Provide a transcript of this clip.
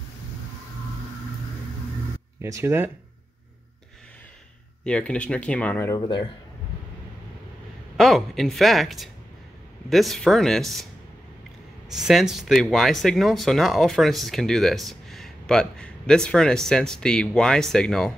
You guys hear that? The air conditioner came on right over there. Oh, in fact, this furnace sensed the Y signal, so not all furnaces can do this, but this furnace sensed the Y signal.